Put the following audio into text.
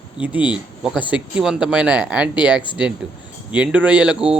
ఇది ఒక శక్తివంతమైన యాంటీ ఆక్సిడెంట్. ఎండు రొయ్యలకు.